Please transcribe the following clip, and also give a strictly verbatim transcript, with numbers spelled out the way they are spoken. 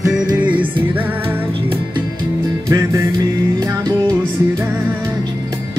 Felicidade, vendo em minha mocidade.